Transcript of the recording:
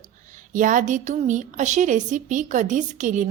याआधी तुम्ही अशी रेसिपी कधीच केली.